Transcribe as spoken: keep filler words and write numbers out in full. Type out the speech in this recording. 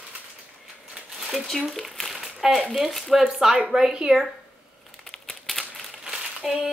Get you at this website right here. And